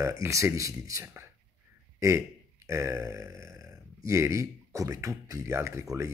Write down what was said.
Il 16 di dicembre. E ieri, come tutti gli altri colleghi